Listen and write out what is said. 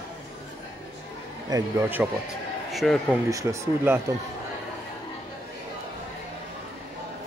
Egybe a csapat. Sörpong is lesz, úgy látom.